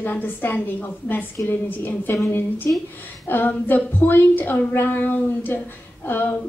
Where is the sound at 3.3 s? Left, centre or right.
Left.